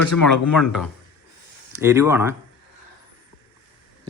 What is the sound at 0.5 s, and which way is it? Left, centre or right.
Speech, centre.